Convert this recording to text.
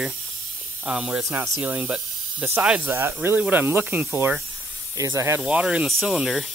Where it's not sealing. But besides that, really what I'm looking for is I had water in the cylinder.